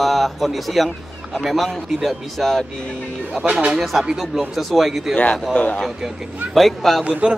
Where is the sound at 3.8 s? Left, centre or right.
Centre.